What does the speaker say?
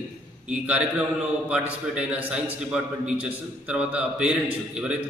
ఈ కార్యక్రమంలో పార్టిసిపేట్ అయిన science department teachers, తర్వాత పేరెంట్స్ ఎవరైతే.